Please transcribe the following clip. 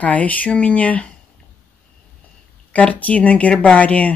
Какая еще у меня картина гербария.